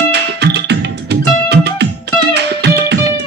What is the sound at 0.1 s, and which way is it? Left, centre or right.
Music, right.